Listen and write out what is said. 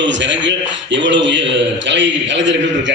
ஜனங்கள், எவ்வளவு கலைஞர்கள் இருக்காங்க.